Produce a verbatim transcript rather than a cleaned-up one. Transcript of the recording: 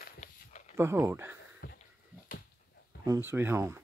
Behold, home sweet home.